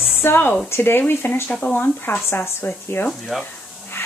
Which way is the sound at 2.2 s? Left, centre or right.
Left.